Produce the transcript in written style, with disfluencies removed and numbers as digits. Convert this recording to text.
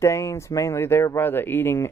Stains, mainly there by the eating